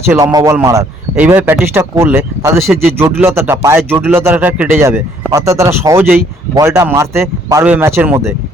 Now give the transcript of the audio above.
লম্বা বল মারার। এইভাবে প্র্যাকটিসটা করলে তাদের সে যে জটিলতাটা, পায়ের জটিলতাটা কেটে যাবে, অর্থাৎ তারা সহজেই বলটা মারতে পারবে ম্যাচের মধ্যে।